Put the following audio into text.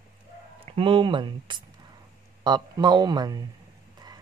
Moment of moment.